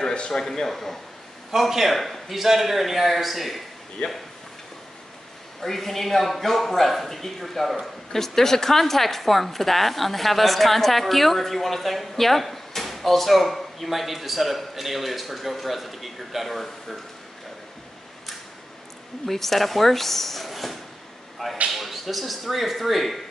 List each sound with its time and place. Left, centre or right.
0.3 s a man's voice: centre
1.5 s a man's voice: centre
4.0 s speech: left
5.6 s a man's voice: centre
19.2 s a woman's voice: centre